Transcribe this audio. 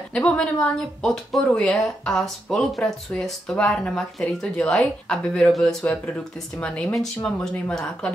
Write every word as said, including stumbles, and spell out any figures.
Nebo minimálně podporuje a spolupracuje s továrnama, který to dělají, aby vyrobili svoje produkty s těma nejmenšíma možnýma nákladama.